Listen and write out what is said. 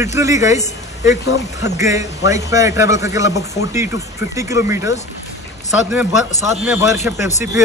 Literally guys एक तो हम थक गए बाइक पे ट्रैवल करके लगभग 40 to 50 kilometres, साथ में बारिश है, पेप्सी पी।